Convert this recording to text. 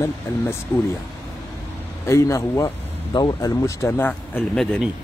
المسؤولية؟ أين هو دور المجتمع المدني؟